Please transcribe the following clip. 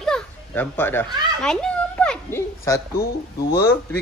Dah empat dah. Mana empat? Ni satu, dua, tiga.